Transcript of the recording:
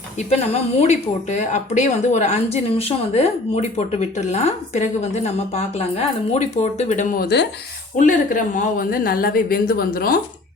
இப்போ நம்ம மூடி போட்டு அப்படியே வந்து ஒரு 5 நிமிஷம் வந்து மூடி போட்டு விட்டுடலாம். பிறகு வந்து நம்ம பார்க்கலாங்க. அந்த மூடி போட்டு விடும்போது உள்ளே இருக்கிற மாவு வந்து நல்லாவே வெந்து வந்துடும்.